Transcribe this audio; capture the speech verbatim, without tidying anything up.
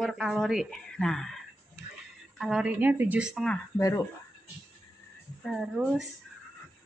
Kalori. Nah, kalorinya tujuh setengah baru. Terus.